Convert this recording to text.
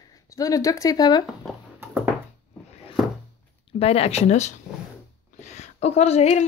Dus wil je een duct tape hebben? Bij de Action dus. Ook hadden ze hele